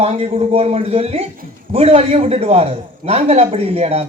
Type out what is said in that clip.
வாங்கி கொடுக்கணும்னு சொல்லி வீடு வழியே விட்டுட்டு வாரது. நாங்கள் அப்படி இல்லையாடா.